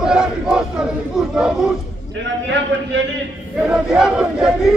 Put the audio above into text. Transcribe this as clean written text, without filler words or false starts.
Ακριβώς τους αθλητικούς νόμους και να διέπουν γενή. Και να διέπουν γενή.